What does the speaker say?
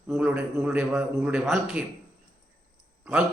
உங்களுடைய வாழ்க்கையில்.